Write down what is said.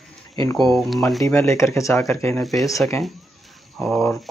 इनको मंडी में लेकर के जा कर के इन्हें बेच सकें और।